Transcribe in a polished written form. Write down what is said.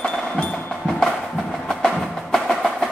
(no speech)